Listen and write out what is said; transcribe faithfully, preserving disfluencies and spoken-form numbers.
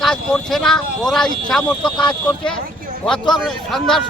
কাজ করছে না, ওরা ইচ্ছা মতো কাজ করছে। গত সন্ধ্যার।